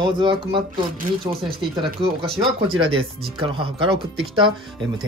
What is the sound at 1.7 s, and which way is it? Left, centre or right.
Speech, centre.